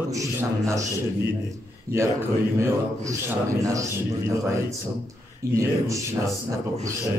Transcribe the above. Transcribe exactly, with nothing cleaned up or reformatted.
Odpuść nam nasze winy, jako i my odpuszczamy naszym winowajcom, i nie wódź nas na pokuszenie.